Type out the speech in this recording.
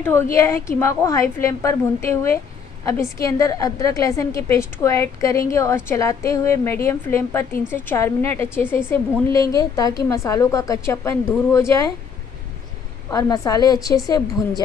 हो गया है कीमा को हाई फ्लेम पर भूनते हुए। अब इसके अंदर अदरक लहसुन के पेस्ट को ऐड करेंगे और चलाते हुए मीडियम फ्लेम पर 3 से 4 मिनट अच्छे से इसे भून लेंगे ताकि मसालों का कच्चापन दूर हो जाए और मसाले अच्छे से भुन जाए।